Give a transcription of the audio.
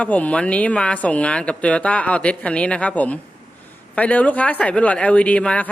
ครับผมวันนี้มาส่งงานกับ Toyota Altis คันนี้นะครับผม ไฟเดิมลูกค้าใส่เป็นหลอด LED มานะค